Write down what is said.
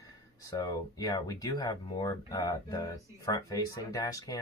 So yeah, we do have more the front-facing dash cam.